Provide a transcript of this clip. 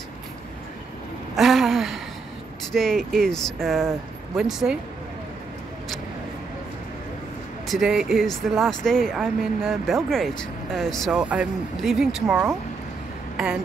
Today is Wednesday. Today is the last day I'm in Belgrade. So I'm leaving tomorrow and